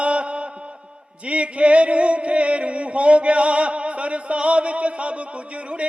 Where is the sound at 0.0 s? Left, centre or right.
Right.